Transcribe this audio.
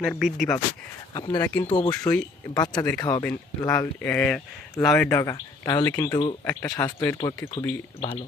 আপনার বৃদ্ধি পাবে। আপনারা কিন্তু অবশ্যই বাচ্চাদের খাওয়াবেন লাউয়ের ডগা, তাহলে কিন্তু একটা স্বাস্থ্যের পক্ষে খুবই ভালো।